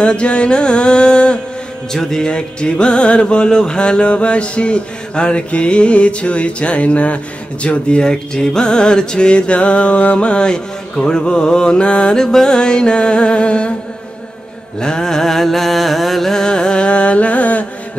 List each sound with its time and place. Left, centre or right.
0.0 s music: left
1.9 s music: centre; by 13.7 s left
14.8 s mantra: centre
16.4 s music: left